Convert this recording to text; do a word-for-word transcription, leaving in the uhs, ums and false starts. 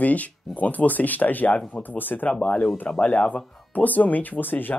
Enquanto você estagiava, enquanto você trabalha ou trabalhava, possivelmente você já